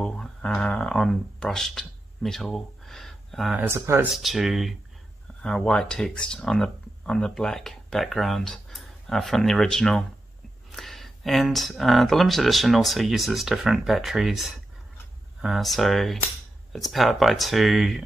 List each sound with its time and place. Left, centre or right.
0.0 s a sound: centre
0.5 s speech: centre
3.6 s speech: right
4.1 s speech: centre
5.4 s speech: centre
15.6 s speech: centre